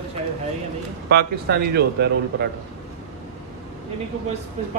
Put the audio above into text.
शायद है या नहीं। पाकिस्तानी जो होता है रोल पराठा। यानी कि बस।